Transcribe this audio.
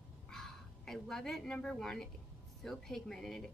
I love it. Number one, it's so pigmented.